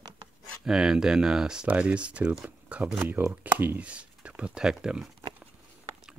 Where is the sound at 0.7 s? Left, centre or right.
Centre.